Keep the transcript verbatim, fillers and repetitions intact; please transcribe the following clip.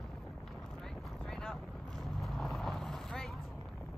Straight, straight up. Straight.